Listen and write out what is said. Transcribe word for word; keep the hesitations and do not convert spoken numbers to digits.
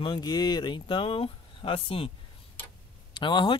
Mangueiras. Então, assim, é uma rotina.